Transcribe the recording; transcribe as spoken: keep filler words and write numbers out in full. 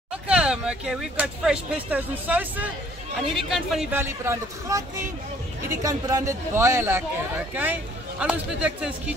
Welcome. Okay, we've got fresh pestos and salsa. Aan hierdie kant van die valley brand dit glad nie. Hierdie kant brand dit baie lekker, okay? Al ons produkte is.